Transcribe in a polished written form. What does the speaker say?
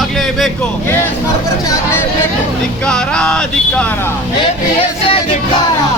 ಆಗ್ಲೇಬೇಕು. ಧಿಕ್ಕಾರ, ಧಿಕ್ಕಾರ.